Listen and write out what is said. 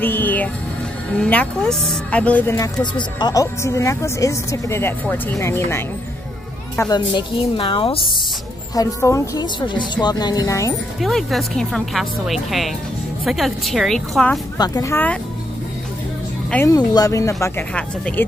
The necklace, I believe the necklace was, oh, see, the necklace is ticketed at $14.99. I have a Mickey Mouse headphone case for just $12.99. I feel like this came from Castaway Cay. It's like a terry cloth bucket hat. I am loving the bucket hats.